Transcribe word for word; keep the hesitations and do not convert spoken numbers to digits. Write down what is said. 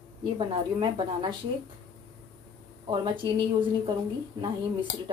ये बना रही हूँ मैं बनाना शेक, और मैं चीनी यूज़ नहीं करूँगी, ना ही मिश्री।